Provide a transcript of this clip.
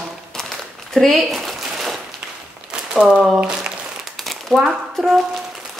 3, 4.